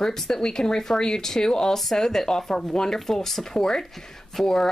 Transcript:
Groups that we can refer you to also that offer wonderful support for